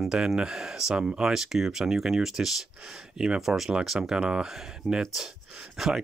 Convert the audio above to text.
And then some ice cubes, and you can use this even for like some kind of net. I